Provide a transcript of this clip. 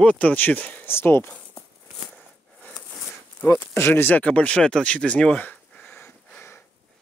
Вот торчит столб. Вот железяка большая торчит из него.